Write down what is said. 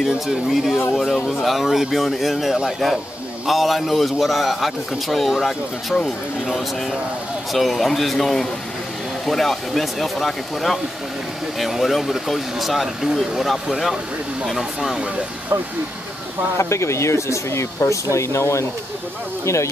Into the media or whatever. I don't really be on the internet like that. All I know is what I can control, what I can control. You know what I'm saying? So I'm just going to put out the best effort I can put out, and whatever the coaches decide to do with what I put out, then I'm fine with that. How big of a year is this for you personally, knowing, you know,